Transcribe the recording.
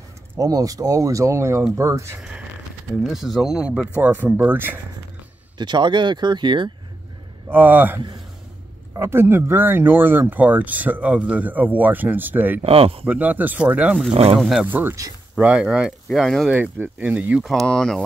Almost always only on birch, and this is a little bit far from birch. Did chaga occur here? Up in the very northern parts of Washington State. Oh. But not this far down because we don't have birch. Right, right. Yeah, I know they in the Yukon,